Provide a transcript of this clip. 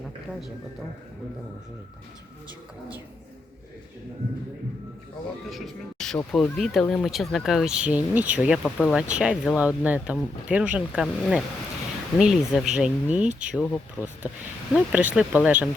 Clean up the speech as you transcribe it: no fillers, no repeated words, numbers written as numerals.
На пляжі, а потім будемо вже ждати, чекати. Що пообідали ми, чесно кажучи, нічого. Я попила чай, взяла одне там піроженка, не лізе вже нічого просто. Ну і прийшли, полежимо.